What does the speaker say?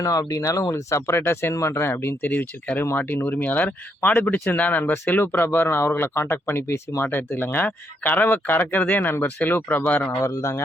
அப்படின்னாலும் உங்களுக்கு செப்பரேட்டாக சென்ட் பண்ணுறேன் அப்படின்னு தெரிவிச்சிருக்காரு மாட்டின் உரிமையாளர். மாடு பிடிச்சிருந்தா நண்பர் செல்வ பிரபாகரன் அவர்களை காண்டாக்ட் பண்ணி பேசி மாட்டை எடுத்துக்கலாங்க. கறவை கறக்கிறதே நண்பர் செல்வ பிரபாகரன் அவர்கள் தாங்க.